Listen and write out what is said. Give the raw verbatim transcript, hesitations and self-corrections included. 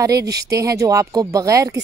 सारे रिश्ते हैं जो आपको बगैर किसी।